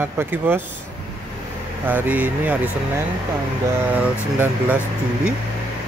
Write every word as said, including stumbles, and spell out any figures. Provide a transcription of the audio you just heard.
Selamat pagi, bos. Hari ini hari Senin tanggal sembilan belas Juli.